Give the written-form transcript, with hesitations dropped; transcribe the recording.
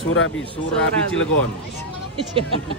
Surabi, Surabi Cilegon.